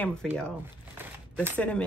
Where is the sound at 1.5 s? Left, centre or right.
Centre.